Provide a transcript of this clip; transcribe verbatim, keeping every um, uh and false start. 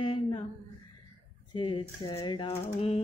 नाथ चढ़ाऊं।